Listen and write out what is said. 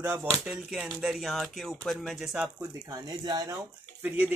पूरा बॉटल के अंदर यहाँ के ऊपर मैं जैसा आपको दिखाने जा रहा हूँ। फिर ये।